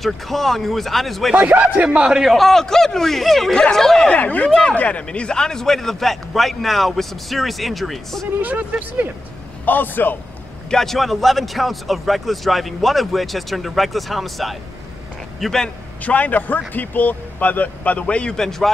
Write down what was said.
Kong, who is on his way to I got him, Mario! Oh, good, Luigi! Yeah, you did get him, and he's on his way to the vet right now with some serious injuries. Well, then he should have slipped. Also, got you on 11 counts of reckless driving, one of which has turned to reckless homicide. You've been trying to hurt people by the way you've been driving.